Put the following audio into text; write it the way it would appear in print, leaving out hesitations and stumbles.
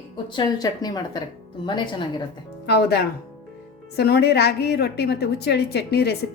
ಹುಚ್ಚೆಳ್ಳು ಚಟ್ನಿ ಮಾಡ್ತಾರೆ, ತುಂಬಾನೇ ಚೆನ್ನಾಗಿರುತ್ತೆ. ಹೌದಾ? ಸೊ ನೋಡಿ, ರಾಗಿ ರೊಟ್ಟಿ ಮತ್ತು ಹುಚ್ಚೆಳ್ಳಿ ಚಟ್ನಿ ರೆಸಿಪಿ.